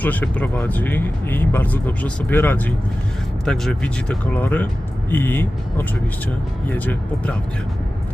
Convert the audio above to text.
Dobrze się prowadzi i bardzo dobrze sobie radzi. Także widzi te kolory i oczywiście jedzie poprawnie.